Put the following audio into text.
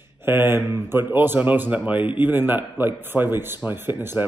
But also noticing that even in that like 5 weeks, my fitness level